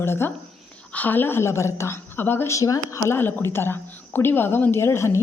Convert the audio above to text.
ಒಳಗೆ ಹಾಲಾಹಲ ಬರುತ್ತೆ. ಅವಾಗ ಶಿವ ಹಾಲಾಹಲ ಕುಡಿತಾರೆ. ಕುಡಿಯುವಾಗ ಒಂದು ಎರಡು ಹನಿ.